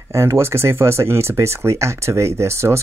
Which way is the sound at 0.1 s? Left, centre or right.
Right.